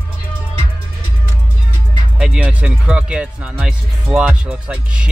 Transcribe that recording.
Head unit's in crooked, it's not nice and flush, it looks like shit.